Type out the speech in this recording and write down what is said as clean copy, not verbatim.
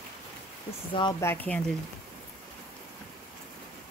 This is all backhanded.